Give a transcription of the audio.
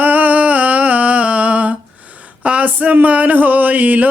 আসমান হইল।